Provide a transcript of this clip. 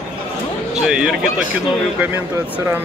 Čia irgi tokių naujų gamintojų atsiranda.